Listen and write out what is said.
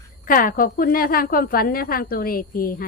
ค่ะ ขอบคุณแนวทางความฝันแนวทางตัวเลขที่ให้